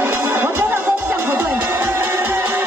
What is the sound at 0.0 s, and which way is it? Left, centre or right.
Music, right.